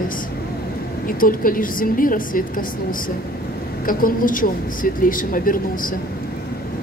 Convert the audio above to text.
И только лишь земли рассвет коснулся, как он лучом светлейшим обернулся.